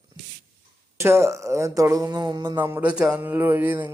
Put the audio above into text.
തുടങ്ങുന്ന മുമ്പ് നമ്മുടെ ചാനൽ വഴി.